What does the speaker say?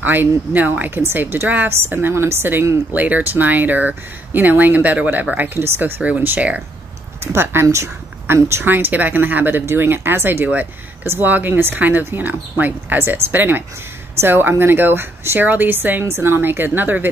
I know I can save to drafts, and then when I'm sitting later tonight or, you know, laying in bed or whatever, I can just go through and share. But I'm trying to get back in the habit of doing it as I do it, because vlogging is kind of, you know, like as is. But anyway, so I'm going to go share all these things, and then I'll make another video.